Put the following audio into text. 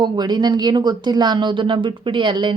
ಹೋಗಬೇಡಿ, ನನಗೇನು ಗೊತ್ತಿಲ್ಲ ಅನ್ನೋದನ್ನು ಬಿಟ್ಬಿಡಿ ಅಲ್ಲೇ.